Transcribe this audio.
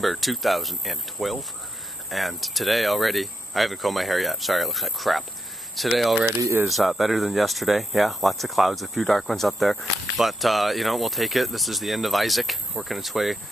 2012, and today already, I haven't combed my hair yet, sorry, it looks like crap. Today already is better than yesterday. Yeah, lots of clouds, a few dark ones up there, but you know, we'll take it. This is the end of Isaac, working its way.